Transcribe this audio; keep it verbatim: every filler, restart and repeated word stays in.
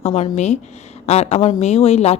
আমার মেয়ে। আর আমার মেয়েও এই।